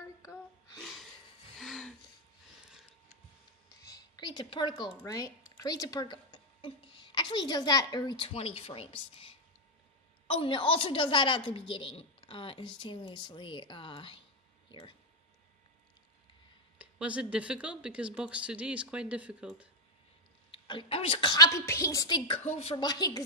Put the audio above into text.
Creates a particle, right? Creates a particle. Actually, does that every 20 frames. Oh, no, also does that at the beginning. Instantaneously, here. Was it difficult? Because Box2D is quite difficult. I was copy-pasting code for my